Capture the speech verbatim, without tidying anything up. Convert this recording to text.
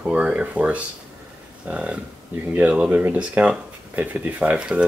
Corps, Air Force. Um, you can get a little bit of a discount. I paid fifty-five for this.